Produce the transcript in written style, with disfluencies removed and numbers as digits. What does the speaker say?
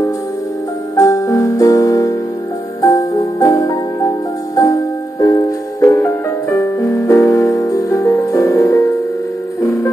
(no speech)